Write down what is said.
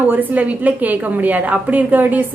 ஒரு சில வீட்டில் கேட்க முடியாது. அப்படி இருக்க வேண்டிய.